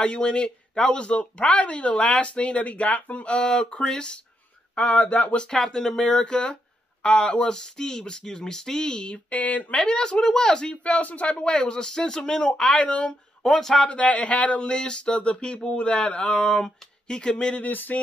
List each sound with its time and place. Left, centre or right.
0.0 s speech: left
3.3 s speech: left
5.7 s speech: left
7.5 s speech: left
8.8 s speech: left
9.3 s speech: left
9.8 s speech: left
10.8 s speech: left
11.3 s speech: left
12.7 s speech: left
13.5 s a man's voice: centre
13.8 s speech: left
14.7 s speech: left
17.6 s a sound: left